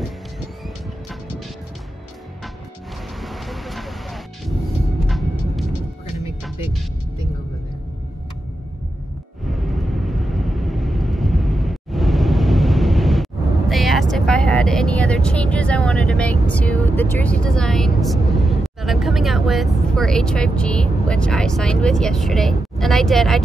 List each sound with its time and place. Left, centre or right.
3.2 s vehicle: centre
9.7 s vehicle: centre